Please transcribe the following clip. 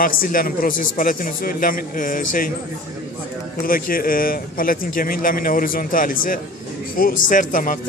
Maxillanın processus palatinus'u, şeyin buradaki palatin kemiğin lamina horizontalis'i. Bu sert damaktır.